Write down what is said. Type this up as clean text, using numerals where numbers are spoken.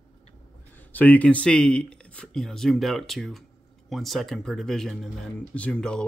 So you can see, you know, zoomed out to 1 second per division and then zoomed all the